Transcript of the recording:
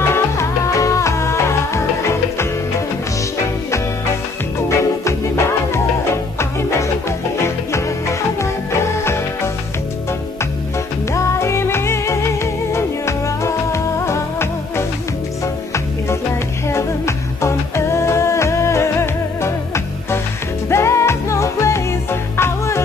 I'm gonna show you. I'm gonna give you my love in every way. Yeah, I like that. Lying in your arms is like heaven on earth. There's no place I would.